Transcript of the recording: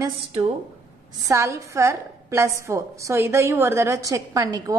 -2, sulphur +4. So இதையும் ஒரு தடவை செக் பண்ணிக்குவோம்.